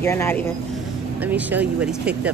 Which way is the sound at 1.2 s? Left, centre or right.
Centre.